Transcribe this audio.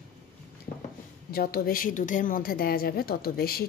যত বেশি দুধের মধ্যে দেয়া যাবে তত বেশি।